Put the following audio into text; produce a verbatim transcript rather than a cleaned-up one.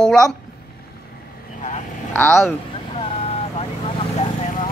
Lắm. Ờ.